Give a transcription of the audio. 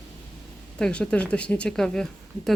Także też dość nieciekawie. Ten